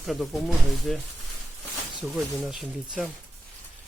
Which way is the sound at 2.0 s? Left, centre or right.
Centre.